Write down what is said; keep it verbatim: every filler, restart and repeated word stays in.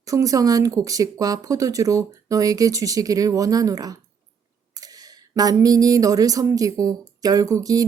풍성한 곡식과 포도주로 너에게 주시기를 원하노라. 만민이 너를 섬기고 열국이.